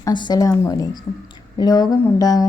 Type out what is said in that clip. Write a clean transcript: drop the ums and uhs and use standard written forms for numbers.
അസ്സലാമു അലൈക്കും. ലോകമുണ്ടാകാൻ.